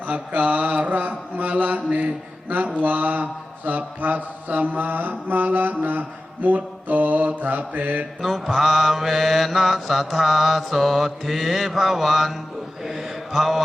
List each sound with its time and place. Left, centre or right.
0.1 s mantra: right
8.2 s mantra: centre